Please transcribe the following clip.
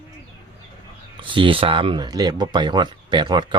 43 นะ เลขบ่ไปฮอด 8 ฮอด